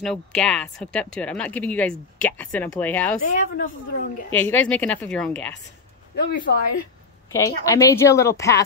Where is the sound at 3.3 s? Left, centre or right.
Left.